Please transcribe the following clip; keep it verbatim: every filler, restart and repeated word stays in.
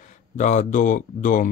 Da, două mii.